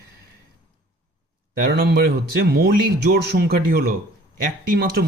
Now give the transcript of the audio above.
13 নম্বরে হচ্ছে মৌলিক জোড় সংখ্যাটি হলো, একটি মাত্র।